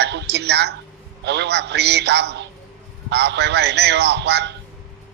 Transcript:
กูกินหยัง หรือว่าพลีกรรม เอาไปไว้ในนอกวัด